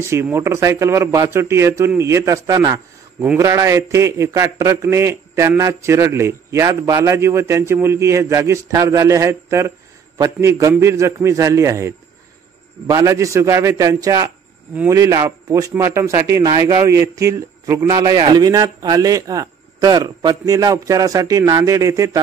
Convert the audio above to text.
मोटरसायकलवर बाचोटी येथून येत असताना घुंगराळा येथे एका ट्रकने त्यांना चिरडले. यात बालाजी व त्यांची मुलगी हे जागीच ठार झाले आहेत, तर पत्नी गंभीर जखमी झाली आहेत. बालाजी सुगावे त्यांच्या मुलीला पोस्टमार्टमसाठी नायगाव येथील रुग्णालयात हलविण्यात आले, तर पत्नीला उपचारासाठी नांदेड येथे.